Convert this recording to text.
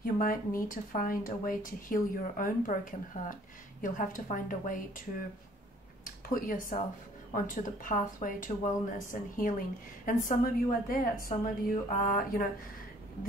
You might need to find a way to heal your own broken heart. You'll have to find a way to put yourself onto the pathway to wellness and healing. And some of you are there. Some of you are, you know,